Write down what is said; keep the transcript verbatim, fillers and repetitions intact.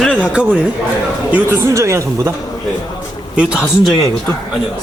실내 다 카본이네? 이것도 순정이야, 전부 다? 네. 이것도 다 순정이야, 이것도? 아니요.